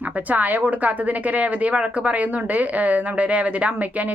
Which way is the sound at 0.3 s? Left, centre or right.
Right.